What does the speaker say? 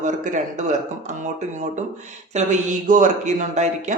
ഇവർക്ക് രണ്ടു പേർക്കും അങ്ങോട്ടും ഇങ്ങോട്ടും ചിലപ്പോൾ ഈഗോ വർക്ക് ചെയ്യുന്നുണ്ടായിരിക്കാം.